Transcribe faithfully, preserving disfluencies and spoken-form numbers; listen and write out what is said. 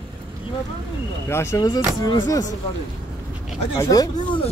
Yigirma bir mingmi? Yaxshimisiz, tuzukmisiz? Aka?